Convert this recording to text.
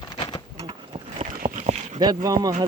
Де два магазини?